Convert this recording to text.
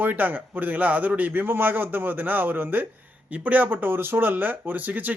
போயிட்டாங்க, புரியுதுங்களா? அதனுடைய பிம்பமாக வந்து பார்த்தீங்கன்னா அவர் வந்து இப்படியாப்பட்ட ஒரு சூழல்ல ஒரு சிகிச்சை.